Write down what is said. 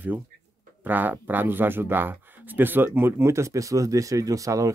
Viu? Pra nos ajudar. Muitas pessoas deixam de um salão.